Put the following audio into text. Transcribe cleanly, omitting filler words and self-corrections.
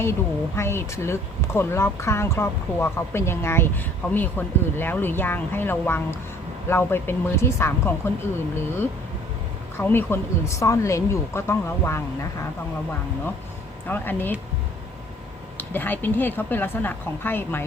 ดูให้ลึกคนรอบข้างครอบครัวเขาเป็นยังไง เขามีคนอื่นแล้วหรือยังให้ระวัง เราไปเป็นมือที่สามของคนอื่น หรือ เขามีคนอื่นซ่อนเร้นอยู่ก็ต้องระวังนะคะ ต้องระวังเนาะแล้วอันนี้ The High Priestess เขาเป็นลักษณะของไพ่หมาย